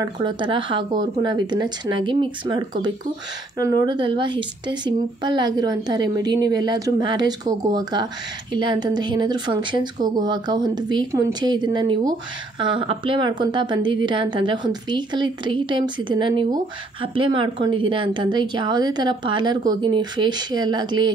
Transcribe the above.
ಮಾಡ್ಕೊಳ್ಳೋ ಥರ ಆಗೋವರೆಗೂ ನಾವು ಇದನ್ನು ಚೆನ್ನಾಗಿ ಮಿಕ್ಸ್ ಮಾಡ್ಕೋಬೇಕು. ನಾವು ನೋಡೋದಲ್ವ, ಇಷ್ಟೇ ಸಿಂಪಲ್ ಆಗಿರುವಂಥ ರೆಮಿಡಿ. ನೀವೆಲ್ಲಾದರೂ ಮ್ಯಾರೇಜ್ಗೆ ಹೋಗುವಾಗ ಇಲ್ಲ ಅಂತಂದರೆ ಏನಾದರೂ ಫಂಕ್ಷನ್ಸ್ಗೆ ಹೋಗುವಾಗ ಒಂದು ವೀಕ್ ಮುಂಚೆ ಇದನ್ನು ನೀವು ಅಪ್ಲೈ ಮಾಡ್ಕೊತಾ ಬಂದಿದ್ದೀರಾ ಅಂತಂದರೆ, ಒಂದು ವೀಕಲ್ಲಿ 3 ಟೈಮ್ಸ್ ಇದನ್ನು ನೀವು ಅಪ್ಲೈ ಮಾಡ್ಕೊಂಡಿದ್ದೀರಾ ಅಂತಂದರೆ ಯಾವುದೇ ಥರ ಪಾರ್ಲರ್ಗೆ ಹೋಗಿ ನೀವು ಫೇಶಿಯಲ್ ಆಗಲಿ.